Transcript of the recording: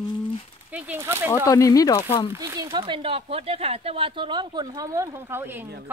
จริงๆ เขาเป็น อ๋อ ดอก ต้นนี้มีดอกพร้อม จริงๆ เขาเป็นดอกผดด้วยค่ะ แต่ว่าทดลองพ่นฮอร์โมนของเขาเอง